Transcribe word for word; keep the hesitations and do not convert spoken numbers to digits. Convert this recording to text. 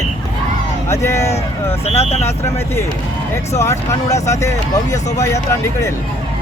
આજે અ, સનાતન આશ્રમેથી એકસો આઠ કાનુડા સાથે ભવ્ય શોભાયાત્રા નીકળેલ.